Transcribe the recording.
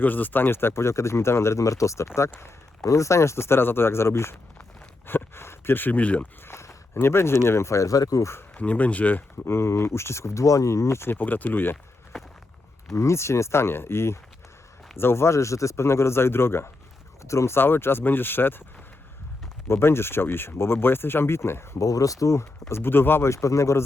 Że dostaniesz, tak jak powiedział kiedyś mi Damian Redymer, toster, tak? No nie dostaniesz tostera za to, jak zarobisz pierwszy milion. Nie będzie, nie wiem, fajerwerków, nie będzie uścisków dłoni, nikt ci nie pogratuluje. Nic się nie stanie i zauważysz, że to jest pewnego rodzaju droga, którą cały czas będziesz szedł, bo będziesz chciał iść, bo jesteś ambitny, bo po prostu zbudowałeś pewnego rodzaju